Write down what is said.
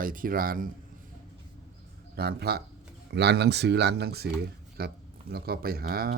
ไปที่ร้าน พระ ร้านหนังสือร้านหนังสือครับ แล้วก็ไปหา